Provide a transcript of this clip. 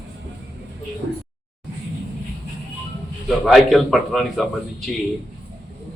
రాయికల్ పట్టణానికి సంబంధించి.